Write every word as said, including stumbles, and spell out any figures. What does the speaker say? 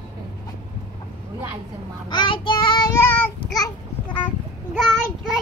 ওই আইসেন মারবা।